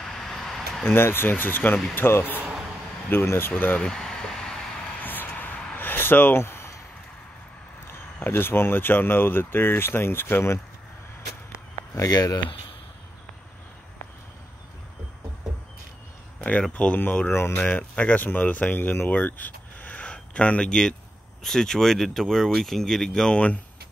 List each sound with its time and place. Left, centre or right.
0.0 s a sound: centre
0.8 s speech: left
3.5 s speech: left
3.8 s a sound: centre
5.0 s a sound: left
7.8 s speech: left
11.9 s speech: left
16.7 s speech: left
17.3 s speech: left
17.6 s speech: left